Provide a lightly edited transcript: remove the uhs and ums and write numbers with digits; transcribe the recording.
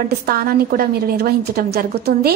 స్థానాన్ని కూడా మీరు నిర్వహించడం జరుగుతుంది.